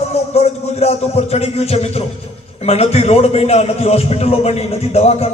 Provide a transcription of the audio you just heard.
કર્જ ગુજરાત ઉપર ચડી ગયું છે મિત્રો. એમાં નથી રોડ બન્યા, નથી હોસ્પિટલો બની, નથી દવાખાના.